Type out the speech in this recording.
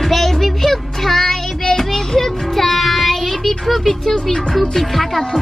Baby poop time, baby poop time. Baby poopy toopy poopy caca.